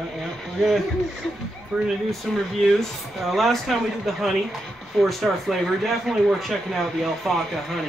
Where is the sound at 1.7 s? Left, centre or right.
Centre.